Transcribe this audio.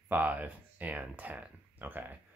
5, and 10, okay?